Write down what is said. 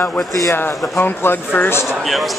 With the Pwn Plug first. Yep.